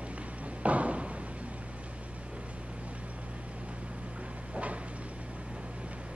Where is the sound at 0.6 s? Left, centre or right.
Right.